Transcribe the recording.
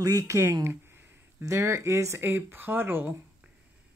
Leaking. There is a puddle.